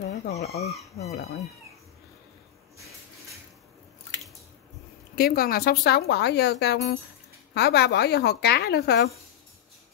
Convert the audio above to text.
Đó, còn lội, còn lội. Kiếm con nào sống sống bỏ vô trong, hỏi ba bỏ vô hồ cá được không?